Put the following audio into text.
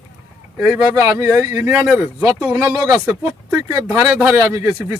এইভাবে আমি এই ইউনিয়নের যতগুলো লোক আছে প্রত্যেকের ধারে ধারে আমি গেছি।